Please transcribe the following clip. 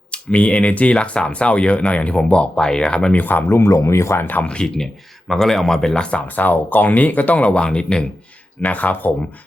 มี energy รักสามเศร้าเยอะเนาะอย่างที่ผมบอกไปนะครับมันมีความลุ่มหลงมันมีความทำผิดเนี่ยมันก็เลยออกมาเป็นรักสามเศร้ากองนี้ก็ต้องระวังนิดนึงนะครับผม